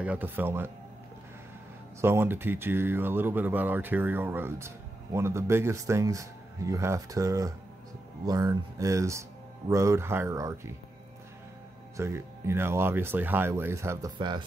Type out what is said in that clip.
I got to film it. So I wanted to teach you a little bit about arterial roads. One of the biggest things you have to learn is road hierarchy. So, you know, obviously highways have the fast